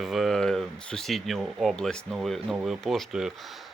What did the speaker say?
В сусідню область новою поштою.